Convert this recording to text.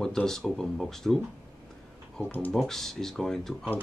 What does OpenBox do? OpenBox is going to